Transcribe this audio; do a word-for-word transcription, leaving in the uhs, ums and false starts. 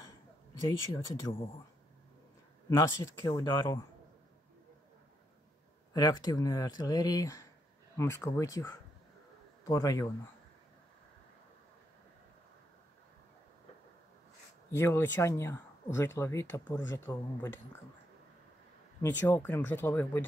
дві тисячі двадцять другого. Наслідки удару реактивної артилерії московитів по району. Є влучання у житлові та поруч житловими будинками. Нічого, крім житлових будинків.